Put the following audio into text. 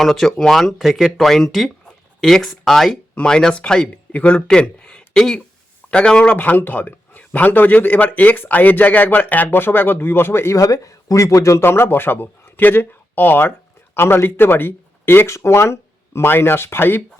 হচ্ছে 1 থেকে 20 x I minus 5 equal to 10। এইটাকে আমরা ভাঙতে হবে যেহেতু এবার এক্স I এর জায়গায় একবার এক বসাবো, একবার দুই বসাবো, এইভাবে 20 পর্যন্ত আমরা বসাবো, ঠিক আছে? অর আমরা লিখতে পারি x one minus 5।